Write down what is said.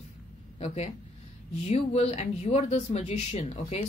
Okay, you will, and you are this magician. Okay,